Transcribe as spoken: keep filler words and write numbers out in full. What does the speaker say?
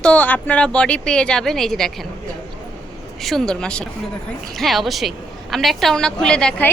তো আপনারা বডি পেয়ে যাবেন। এই যে দেখেন, সুন্দর মাশাআল্লাহ। খুলে দেখাই। হ্যাঁ, অবশ্যই, আমরা একটা ওড়না খুলে দেখাই।